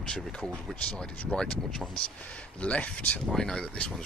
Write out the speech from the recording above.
To record which side is right and which one's left. I know that this one's